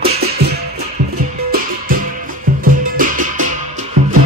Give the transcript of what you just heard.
(no speech)